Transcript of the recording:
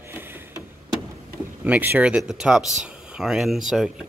Make sure that the tops are in so